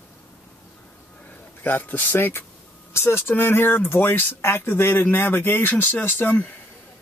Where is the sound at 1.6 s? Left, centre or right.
Left.